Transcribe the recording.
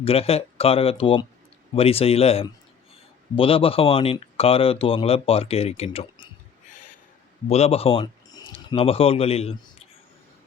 கிரக காரகத்துவம் வரிசையில் புத பகவானின் காரகத்துவங்களை பார்க்க இருக்கின்றோம். புத பகவான் நவகோள்களில்.